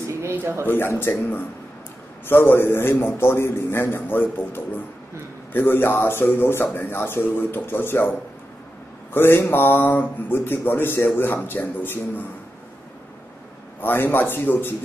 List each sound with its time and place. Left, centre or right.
0.0 s a sound: right
0.7 s a man's voice: left
9.1 s a man's voice: left
13.7 s a man's voice: left